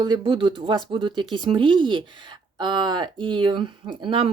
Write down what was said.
Коли у вас будуть якісь мрії, і нам.